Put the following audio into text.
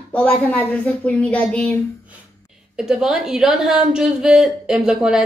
بابت مدرسه پول می‌دادیم. اتفاقا ایران هم جزو امضا.